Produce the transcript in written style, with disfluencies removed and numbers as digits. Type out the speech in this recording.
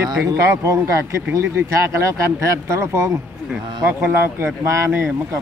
คิดถึงสรพงษ์ก็คิดถึงฤทธิชากันแล้วกันแทนสรพงษ์เพราะคนเราเกิดมานี่มันก็